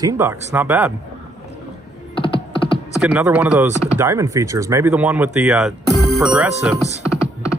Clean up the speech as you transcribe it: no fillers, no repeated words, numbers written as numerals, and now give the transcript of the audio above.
Bucks, not bad. Let's get another one of those diamond features. Maybe the one with the progressives.